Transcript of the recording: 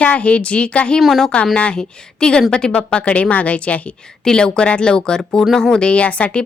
आहे, जी काही मनोकामना आहे ती गणपती बाप्पाकडे मागायची आहे, ती लवकरात लवकर पूर्ण होऊ दे यासाठी.